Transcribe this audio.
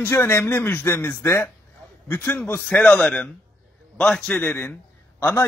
İkinci önemli müjdemizde bütün bu seraların, bahçelerin ana